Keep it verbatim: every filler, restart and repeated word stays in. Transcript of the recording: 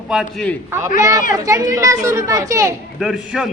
स्वरूपाचे आपल्या प्रचंड स्वरूपाचे दर्शन.